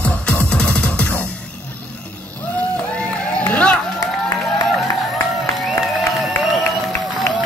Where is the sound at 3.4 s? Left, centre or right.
Centre.